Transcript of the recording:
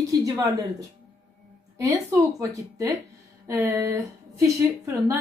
2 civarlarıdır. En soğuk vakitte fişi fırından